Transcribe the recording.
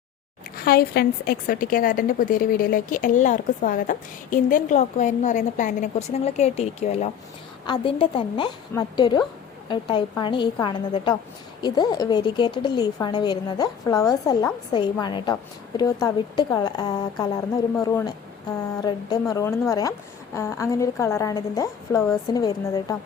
Hi friends, Exotica ഗാർഡന്റെ പുതിയൊരു വീഡിയോയിലേക്ക് എല്ലാവർക്കും സ്വാഗതം. Indian clock wine എന്ന് പറയുന്ന പ്ലാന്റിനെ കുറിച്ച് നിങ്ങൾ കേട്ടിരിക്കുമല്ലോ. അതിന്റെ തന്നെ മറ്റൊരു ടൈപ്പാണ് ഈ കാണുന്നത് കേട്ടോ. ഇത് വെരിഗേറ്റഡ് ലീഫാണ് വരുന്നത്. ഫ്ലവേഴ്സ് എല്ലാം സെയിം ആണ് കേട്ടോ. ഒരു തവിട്ട് കലർന്ന ഒരു maroon, red maroon എന്ന് പറയാം. അങ്ങനെ ഒരു കളറാണ് ഇതിന്റെ ഫ്ലവേഴ്സിന് വരുന്നത് കേട്ടോ.